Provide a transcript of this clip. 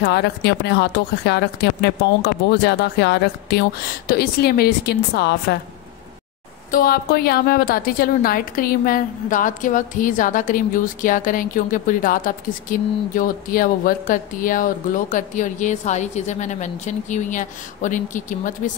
ख्याल रखती हूँ, अपने हाथों का ख्याल रखती हूँ, अपने पाँव का बहुत ज़्यादा ख्याल रखती हूँ, तो इसलिए मेरी स्किन साफ़ है। तो आपको यहाँ मैं बताती चलूँ, नाइट क्रीम है, रात के वक्त ही ज़्यादा क्रीम यूज़ किया करें, क्योंकि पूरी रात आपकी स्किन जो होती है वो वर्क करती है और ग्लो करती है। और ये सारी चीज़ें मैंने मेंशन की हुई हैं और इनकी कीमत भी।